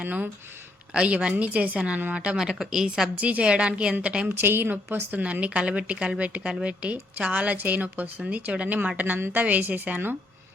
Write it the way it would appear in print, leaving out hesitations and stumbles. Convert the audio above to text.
ఇవన్నీ చేశాను అనమాట. మరి ఈ సబ్జీ చేయడానికి ఎంత టైం, చెయ్యి నొప్పి వస్తుందండి, కలబెట్టి కలబెట్టి కలబెట్టి చాలా చెయ్యి నొప్పి వస్తుంది. చూడండి, మటన్ అంతా వేసేసాను.